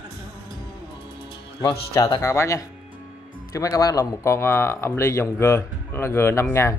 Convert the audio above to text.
Vâng, chào tất cả các bác nha. Trước mắt các bác là một con âm ly dòng G, nó là G5000.